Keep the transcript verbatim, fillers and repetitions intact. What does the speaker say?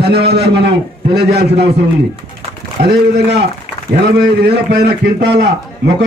ధన్యవాదాలు మనం తెలియజేయాల్సిన అవసరం ఉంది. అదేవిధంగా ఎనభై ఐదు వేల పైన క్వింటాల మొక్క.